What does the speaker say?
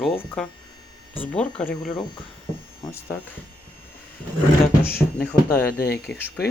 Зборка, регулювання. Ось так. Також не вистачає деяких шпильок.